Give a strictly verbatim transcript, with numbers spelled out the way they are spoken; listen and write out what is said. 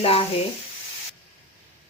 आहे.